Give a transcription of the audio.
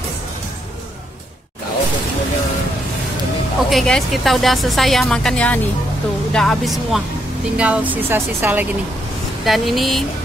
Oke guys, kita udah selesai ya makan ya nih. Tuh udah habis semua, tinggal sisa-sisa lagi nih. Dan ini.